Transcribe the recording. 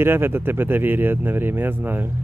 Теряв я до тебе доверие одно время, я знаю.